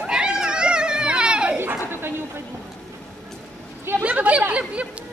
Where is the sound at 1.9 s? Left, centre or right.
Right.